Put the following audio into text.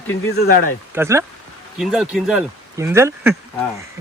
किंजलीचं झाड आहे. कसलं? किंजल, किंजल. किंजल. हा.